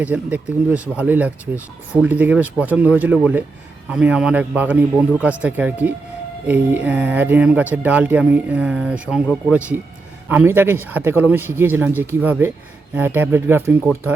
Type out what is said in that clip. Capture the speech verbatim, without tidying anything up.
দেখতে কিন্তু বেশ ভালোই লাগছে। বেশ ফুলটি দেখে বেশ পছন্দ হয়েছিল বলে আমি আমার এক বাগানি বন্ধুর কাছ থেকে আর কি এই অ্যাডেনিয়াম গাছের ডালটি আমি সংগ্রহ করেছি। আমি তাকে হাতে কলমে শিখিয়েছিলাম যে কীভাবে ট্যাবলেট গ্রাফটিং করতে হয়।